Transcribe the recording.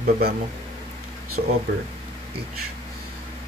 Baba mo. So, over h.